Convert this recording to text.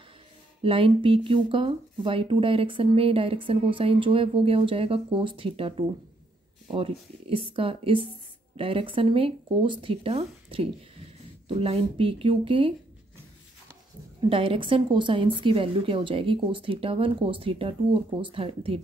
Line PQ का Y2 direction में direction cosine जो है वो क्या हो जाएगा, cos theta 2, और इसका इस डायरेक्शन में cos theta 3। तो लाइन PQ के डायरेक्शन कोसाइंस की वैल्यू क्या हो जाएगी, cos theta 1, cos theta 2 और कोस थीटा।